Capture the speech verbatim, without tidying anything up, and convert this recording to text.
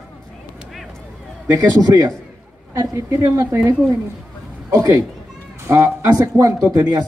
¿De qué sufrías? Artritis reumatoide juvenil. Ok. Uh, ¿Hace cuánto tenías